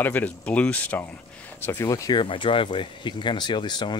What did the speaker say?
Of it is bluestone. So if you look here at my driveway, you can kind of see all these stones.